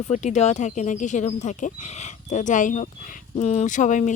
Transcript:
ফটি দেওয়া থাকে নাকি সেরকম থাকে। তো যাই হোক, সবাই মিলে।